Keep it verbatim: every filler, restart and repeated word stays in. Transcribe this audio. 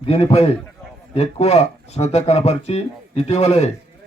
దీనిపై ఎక్కువ శ్రద్ధ కనపరిచి ఇటీవలే.